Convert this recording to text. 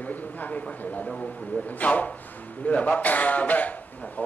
Nhớ chính xác thì có thể là đâu hình như tháng 6, như là bác Vệ là có.